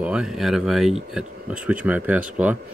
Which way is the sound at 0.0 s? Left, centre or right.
Centre.